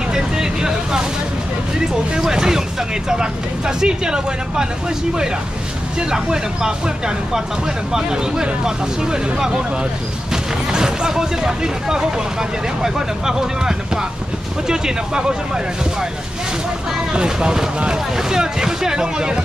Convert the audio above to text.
这你200块，这你无底买，这用算的16、14只就卖200，2尾4尾啦。这6尾200，8只200，10尾200，12尾200，14尾200块。200块这大堆200块无人加，200块200块先买200，我少钱200块先买来200来。最高的那一头。这这个现在拢。